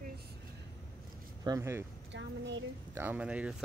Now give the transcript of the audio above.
From who? Dominator. Dominator.